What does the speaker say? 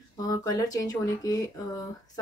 Colour change होने के।